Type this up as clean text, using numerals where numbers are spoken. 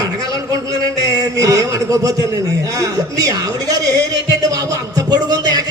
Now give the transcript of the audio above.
అడగాలనుకుంటున్నానండి, మీరు ఏం అనుకోపోతేనండి. మీ ఆవిడ గారు ఏ రేట్ అండి బాబు అంత పొడుగుంది?